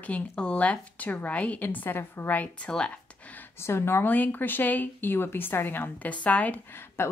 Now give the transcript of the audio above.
Working left to right instead of right to left. So normally in crochet, you would be starting on this side, but